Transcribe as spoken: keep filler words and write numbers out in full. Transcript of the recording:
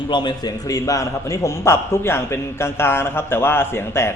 ลองเป็นเสียง clean บ้างนะครับ อันนี้ผมปรับทุกอย่างเป็นกลางๆนะครับ แต่ว่าเสียงแตก